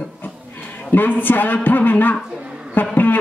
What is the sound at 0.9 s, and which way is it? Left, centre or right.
Speech, left.